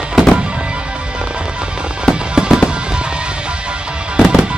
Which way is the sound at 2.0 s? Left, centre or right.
Centre.